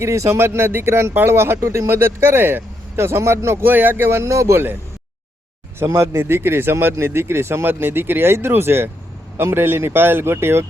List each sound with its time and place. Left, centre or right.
0.0 s speech: right
5.8 s speech: right